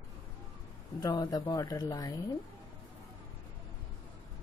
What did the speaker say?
Draw the border line.